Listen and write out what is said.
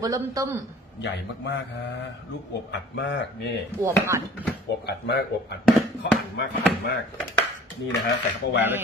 เริ่มต้ม ใหญ่มากๆฮะลูกอวบอัดมากนี่ อวบอัด อวบอัดมากอวบอัดมากเขาอัดมากเขาอัดมาก นี่นะฮะใส่ Tupperware ไว้